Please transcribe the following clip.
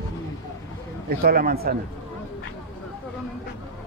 Es toda la manzana.